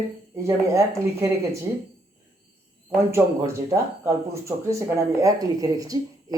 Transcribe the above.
এই যে আমি 1 লিখে রেখেছি, পঞ্চম ঘর যেটা কালপুরুষ চক্রে, সেখানে আমি 1 লিখে রেখেছি।